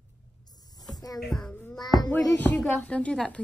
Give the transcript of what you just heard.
Where does she go? Don't do that, please.